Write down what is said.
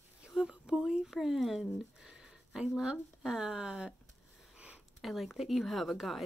You have a boyfriend. I love that. I like that you have a guy.